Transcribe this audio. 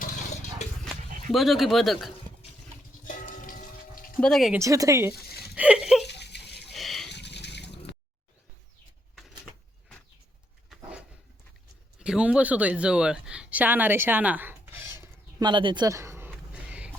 बदक आहे, बदक बदक आहे का? चिवताई आहे. घेऊन बसवतोय जवळ. शाना रे शाना, मला दे चल.